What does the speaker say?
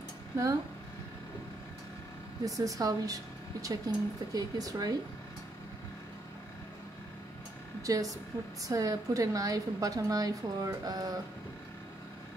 Now this is how you should be checking if the cake is ready. Just put a knife, a butter knife or a